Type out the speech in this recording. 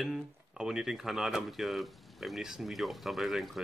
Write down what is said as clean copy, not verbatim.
Abonniert den Kanal, damit ihr beim nächsten Video auch dabei sein könnt.